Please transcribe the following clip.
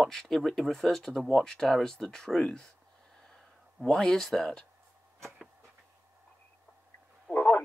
It refers to the Watchtower as the truth. Why is that? Well,